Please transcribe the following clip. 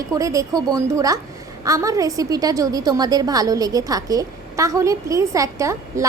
করে দেখো বন্ধুরা। আমার রেসিপিটা যদি তোমাদের ভালো লেগে থাকে তাহলে প্লিজ একটা।